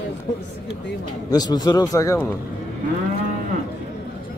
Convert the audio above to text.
Nechi pul so'rayapsiz aka buni?